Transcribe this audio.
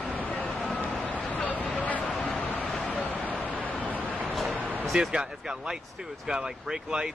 You see, it's got lights too. It's got like brake lights.